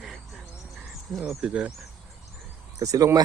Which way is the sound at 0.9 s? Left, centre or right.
Centre.